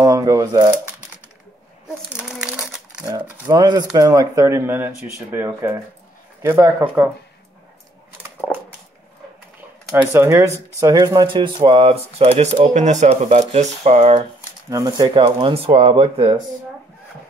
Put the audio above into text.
Long ago was that? This morning. Yeah. As long as it's been like 30 minutes, you should be okay. Get back, Coco. All right, so here's my two swabs. So I just open this up about this far, and I'm gonna take out one swab like this.